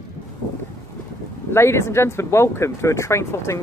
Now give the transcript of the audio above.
Ladies and gentlemen, welcome to a Trainspotting